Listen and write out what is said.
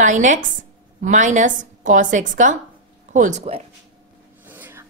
Sin x minus cos x का whole square.